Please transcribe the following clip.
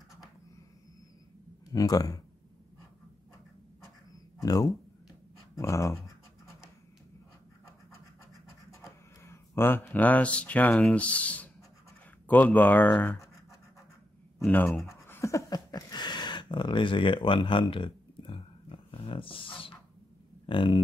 Okay. No? Wow. Well, last chance. Gold bar. No. At least I get 100. That's, and